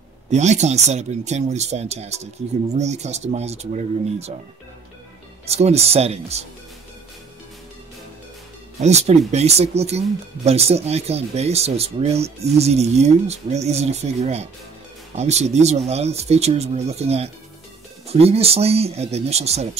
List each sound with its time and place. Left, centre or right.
0.3 s speech: right
5.4 s speech: right
8.7 s speech: right